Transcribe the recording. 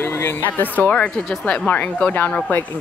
at the store or to just let Martin go down real quick and